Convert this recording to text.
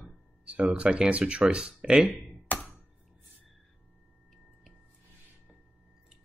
So it looks like answer choice A.